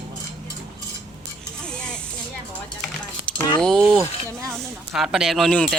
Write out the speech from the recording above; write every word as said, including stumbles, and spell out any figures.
ยายยายบอกว่าจะกลับบ้าน โอ้ ยังไม่เอาเลยเหรอ ขาดปลาแดกหน่อยหนึงแต่